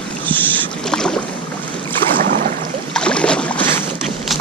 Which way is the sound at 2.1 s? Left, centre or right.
Right.